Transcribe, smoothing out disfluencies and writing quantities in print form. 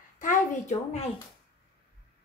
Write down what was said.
Thay vì chỗ này.